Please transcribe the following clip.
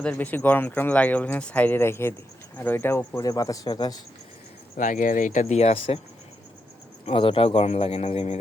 ওদের বেশি গরম টরম লাগে বলে সাইডে রেখে দিই, আর ওইটা উপরে বাতাস টাতাস লাগে, আর এইটা দিয়ে আছে, অতটাও গরম লাগে না জমি।